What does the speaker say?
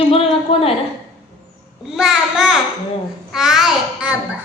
बोलायला कोण आहे ना? मामा. आई आबा.